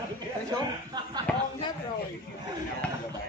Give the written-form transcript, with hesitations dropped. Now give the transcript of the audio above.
Xuống. Hết rồi.